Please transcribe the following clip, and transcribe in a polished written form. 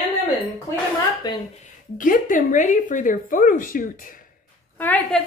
Them and clean them up and get them ready for their photo shoot. All right, that's